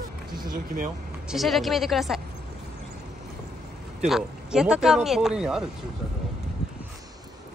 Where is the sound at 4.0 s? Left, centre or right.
Centre.